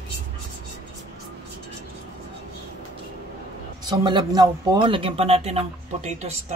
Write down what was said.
So malabnaw po, lagyan pa natin ng potato starch.